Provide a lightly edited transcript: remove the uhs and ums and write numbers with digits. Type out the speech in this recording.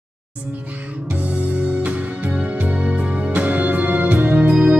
(no speech)